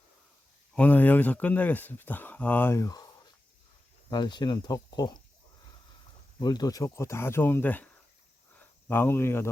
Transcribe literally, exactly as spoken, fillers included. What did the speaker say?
오늘 여기서 끝내겠습니다. 아유, 날씨는 덥고 물도 좋고 다 좋은데 망둥이가